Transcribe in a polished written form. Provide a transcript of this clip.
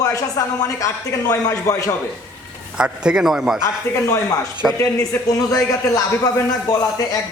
বয়স আছে আনুমানিক 8 থেকে 9 মাস বয়স হবে। 8 থেকে 9 মাস। 8 থেকে 9 মাস। পেটের নিচে কোনো জায়গাতে লাভই পাবেন না, গলাতে এক।